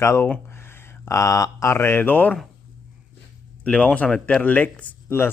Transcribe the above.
Alrededor le vamos a meter LEDs.